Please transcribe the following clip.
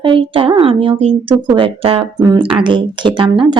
তরকারিটা আমিও কিন্তু খুব একটা আগে খেতাম না।